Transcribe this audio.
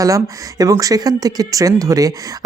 এবং সেখান থেকে ট্রেন ধরে।